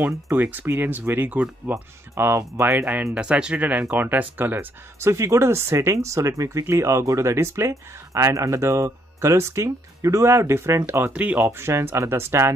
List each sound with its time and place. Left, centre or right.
0.0 s speech: right
2.1 s speech: right
2.8 s speech: centre
5.1 s speech: right
11.1 s speech: right
11.5 s speech: right